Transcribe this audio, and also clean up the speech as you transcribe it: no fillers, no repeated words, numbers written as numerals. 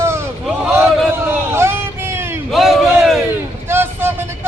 జై భీమ్! ప్రజాస్వామ్య.